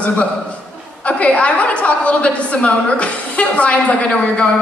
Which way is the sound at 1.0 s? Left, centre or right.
Left.